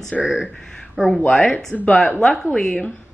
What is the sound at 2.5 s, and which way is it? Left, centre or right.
Speech, centre.